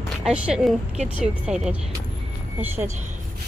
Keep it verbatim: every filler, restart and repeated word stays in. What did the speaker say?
I shouldn't get too excited. I should.